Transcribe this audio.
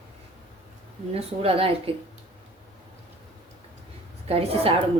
இன்னும் சூடாக தான் இருக்குது, கடித்து சாப்பிட முடியும்.